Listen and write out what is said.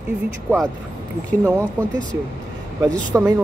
2024, o que não aconteceu. Mas isso também não